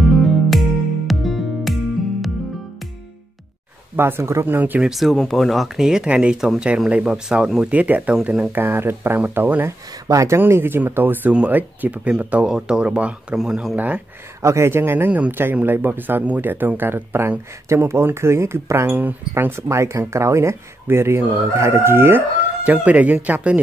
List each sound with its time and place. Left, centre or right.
0.0 s music: centre
3.9 s speech: right
4.6 s speech: right
4.8 s speech: centre
5.1 s speech: centre
5.9 s speech: centre
7.6 s speech: right
8.5 s speech: right
10.0 s speech: right
10.5 s speech: right; by 13.7 s centre
13.7 s speech: right
14.4 s speech: right
18.9 s speech: right
22.7 s speech: right